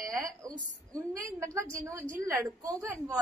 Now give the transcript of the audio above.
उस उनमें मतलब जिन लड़कों का।